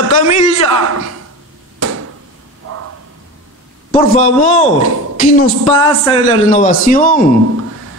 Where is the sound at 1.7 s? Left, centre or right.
Right.